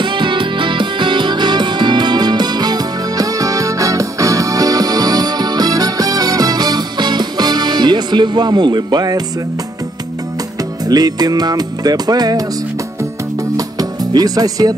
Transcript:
Если вам улыбается лейтенант ДПС и сосед.